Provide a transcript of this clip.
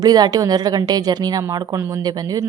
ಹುಬ್ಳಿ ದಾಟಿ ಒಂದೆರಡು ಗಂಟೆ ಜರ್ನಿನ ಮಾಡ್ಕೊಂಡು ಮುಂದೆ ಬಂದ್ವಿ.